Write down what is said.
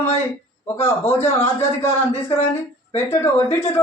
ఒక బహుజన రాజ్యాధికారాన్ని తీసుకురండి. పెట్టేట వడ్డించేట.